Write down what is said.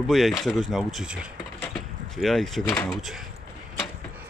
Próbuję ich czegoś nauczyć, ale czy ja ich czegoś nauczę?